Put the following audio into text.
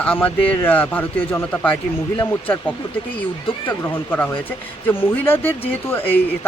আমাদের ভারতীয় জনতা পার্টির মহিলা মোর্চার পক্ষ থেকে এই উদ্যোগটা গ্রহণ করা হয়েছে যে মহিলাদের যেহেতু এই